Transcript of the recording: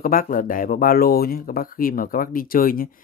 Các bác là để vào ba lô nhé, các bác khi mà các bác đi chơi nhé.